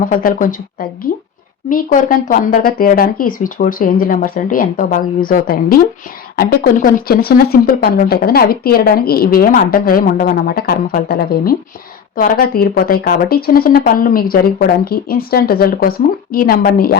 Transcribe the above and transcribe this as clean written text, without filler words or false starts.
ఫలితాలు కొంచెం తగ్గి మీ కోరికను తొందరగా తీరడానికి ఈ switch boards, angel numbers అంటే ఎంతో బాగా యూజ్ అవుతాయండి. అంటే కొన్ని కొన్ని చిన్న చిన్న సింపుల్ పనులు ఉంటాయి కదండి, అవి తీరడానికి ఇవేం అడ్డంగా ఏమి ఉండవు అన్నమాట. కర్మ ఫలితాలు అవేమి త్వరగా తీరిపోతాయి కాబట్టి చిన్న చిన్న పనులు మీకు జరిగిపోవడానికి ఇన్స్టెంట్ రిజల్ట్ కోసము ఈ నెంబర్ని.